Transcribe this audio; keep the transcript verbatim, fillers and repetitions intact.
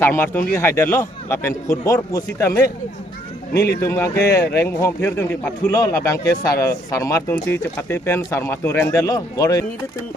Sarmartun di haidelo lapen football posita me nili tum angke reng hom phir tum di pathulo labangke sar sarmartun ti chepate pen sarmatun rendelo gore. Nili tum.